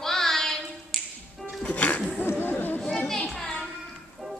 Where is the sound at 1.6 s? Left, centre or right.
Left.